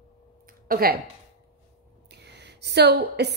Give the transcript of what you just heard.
Okay. So